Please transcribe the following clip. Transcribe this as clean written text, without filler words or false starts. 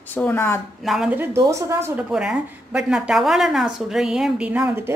So நான் வந்துட்டு தோசை தான் சுட போகிறேன். பட் நான் டவாவில் நான் சுடுறேன். ஏன் அப்படின்னா வந்துட்டு